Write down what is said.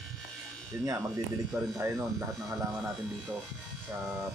Yun nga, magdidilig pa rin tayo noon lahat ng halaman natin dito sa